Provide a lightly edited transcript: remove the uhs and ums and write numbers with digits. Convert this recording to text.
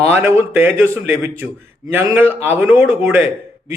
മാനവും തേജസ്സും ലഭിച്ചു. ഞങ്ങൾ അവനോടുകൂടെ.